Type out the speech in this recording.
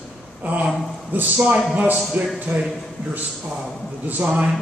The site must dictate the design.